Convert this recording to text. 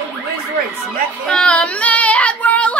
Wins the race. Oh man, we're